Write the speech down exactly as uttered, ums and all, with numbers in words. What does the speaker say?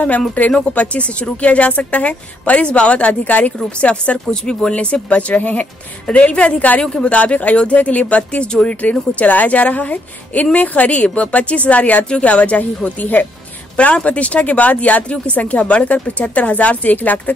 MEMU ट्रेनों को पच्चीस से शुरू किया जा सकता है, पर इस बाबत आधिकारिक रूप से अफसर कुछ भी बोलने से बच रहे हैं। रेलवे अधिकारियों के मुताबिक अयोध्या के लिए बत्तीस जोड़ी ट्रेनों को चलाया जा रहा है। इनमें करीब पच्चीस हजार यात्रियों की आवाजाही होती है। प्राण प्रतिष्ठा के बाद यात्रियों की संख्या बढ़कर पचहत्तर हजार से एक लाख तक।